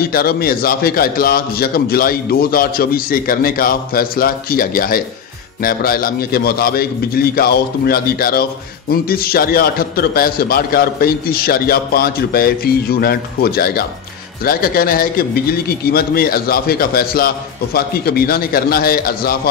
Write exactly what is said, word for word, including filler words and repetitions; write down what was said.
Tariff में इजाफे का इतलाक यकम जुलाई दो हज़ार चौबीस से करने का फैसला किया गया है। नेपरा एलामिया के मुताबिक बिजली का औसत बुनियादी टैरिफ उनतीस इशारिया अठहत्तर रुपये से बढ़कर पैंतीस इशारिया पाँच रुपये फी यूनिट हो जाएगा। ज़राए का कहना है कि बिजली की कीमत में इजाफे का फैसला वफाकी कबीना ने करना है। इजाफा।